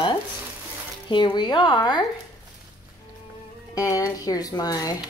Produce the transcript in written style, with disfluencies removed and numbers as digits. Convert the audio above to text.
But here we are. And here's my